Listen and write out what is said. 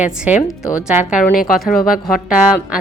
গেছে, তো যার কারণে কথার বাবা ঘরটা।